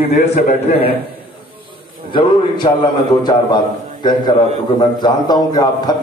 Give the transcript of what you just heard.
देर से बैठे हैं, जरूर इंशाअल्लाह मैं दो चार बात कहकर, क्योंकि मैं जानता हूं कि आप थक।